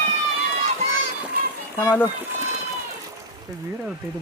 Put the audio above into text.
थांब, आलो. ते विहीर आहे वाटतं इथं.